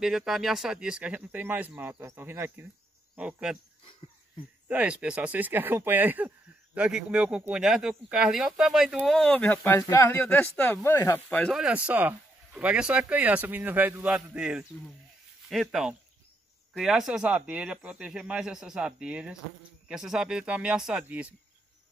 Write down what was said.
Abelha está ameaçadíssima, que a gente não tem mais mato. Estão vindo aqui, né? Olha o canto. Então é isso, pessoal. Vocês que acompanham aí. Tô aqui com o meu cunhado, tô com o Carlinho. Olha o tamanho do homem, rapaz. Carlinho desse tamanho, rapaz. Olha só. Parece uma criança, o menino velho do lado dele. Então, criar essas abelhas, proteger mais essas abelhas, porque essas abelhas estão ameaçadíssimas.